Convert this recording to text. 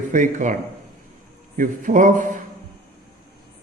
ஐ காண். F of.